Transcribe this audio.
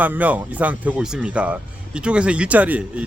명 이상 되고 있습니다. 이쪽에서 일자리